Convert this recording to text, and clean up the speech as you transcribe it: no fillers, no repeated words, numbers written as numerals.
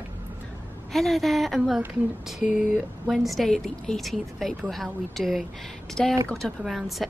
Hello there and welcome to Wednesday the 18th of April. How are we doing? Today I got up around